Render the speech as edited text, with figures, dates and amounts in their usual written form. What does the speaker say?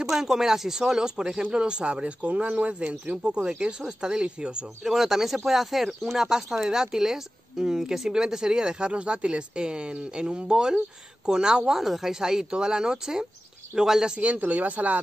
Se pueden comer así solos, por ejemplo los abres con una nuez dentro y un poco de queso, está delicioso. Pero bueno, también se puede hacer una pasta de dátiles, que simplemente sería dejar los dátiles en un bol con agua, lo dejáis ahí toda la noche, luego al día siguiente lo llevas a la